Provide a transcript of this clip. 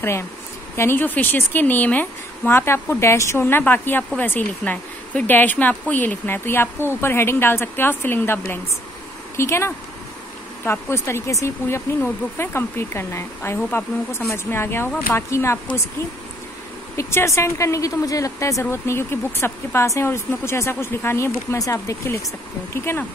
रहे हैं, यानी जो फिशेस के नेम है वहाँ पे आपको डैश छोड़ना है, बाकी आपको वैसे ही लिखना है। फिर डैश में आपको ये लिखना है। तो ये आपको ऊपर हेडिंग डाल सकते हो आप filling the blanks, ठीक है ना। तो आपको इस तरीके से ही पूरी अपनी नोटबुक में कंप्लीट करना है। I hope आप लोगों को समझ में आ गया होगा। बाकी मैं आपको इसकी पिक्चर सेंड करने की तो मुझे लगता है ज़रूरत नहीं, क्योंकि बुक सबके पास है और इसमें कुछ ऐसा कुछ लिखा नहीं है, बुक में से आप देख के लिख सकते हो, ठीक है ना।